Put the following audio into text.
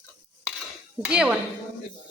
जेवण.